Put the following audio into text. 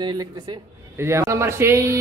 লিখতেছে। এই যে আমার সেই।